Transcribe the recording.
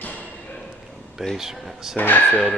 Base center fielder.